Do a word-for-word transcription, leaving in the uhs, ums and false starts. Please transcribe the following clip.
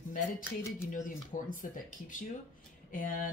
Meditated, you know the importance that that keeps you. And